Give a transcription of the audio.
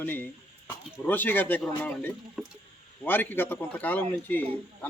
రోషి గారి దగ్గర ఉన్నామండి. వారికి గత కొంతకాలం నుంచి.